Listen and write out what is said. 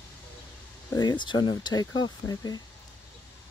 I think it's trying to take off, maybe.